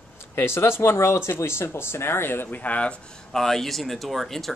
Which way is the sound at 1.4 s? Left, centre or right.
Left.